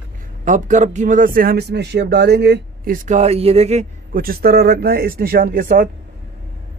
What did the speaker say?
अब कर्व की मदद से हम इसमें शेप डालेंगे इसका। ये देखें कुछ इस तरह रखना है इस निशान के साथ।